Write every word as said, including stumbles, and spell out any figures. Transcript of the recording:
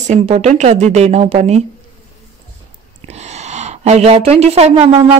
Important र दिँदैनौँ पनि। र twenty five नम्बरमा।